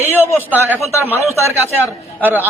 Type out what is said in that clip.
এই অবস্থা এখন তার মানুষ তার কাছে আর আর।